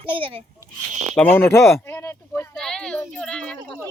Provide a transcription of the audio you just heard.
লেগে যাবে। Lama notho.